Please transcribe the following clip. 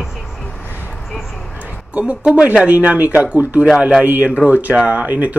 Sí. ¿Cómo es la dinámica cultural ahí en Rocha en estos